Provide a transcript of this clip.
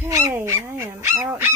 Okay, I am out.